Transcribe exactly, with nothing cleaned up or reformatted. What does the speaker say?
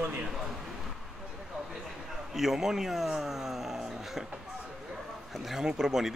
Η Ομόνοια, Ανδρέα μου, προπονητής.